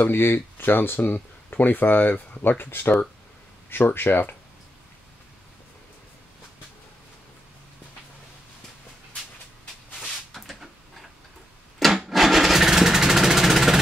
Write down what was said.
78 Johnson 25 electric start short shaft.